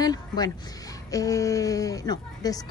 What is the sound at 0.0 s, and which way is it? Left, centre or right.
Speech, centre.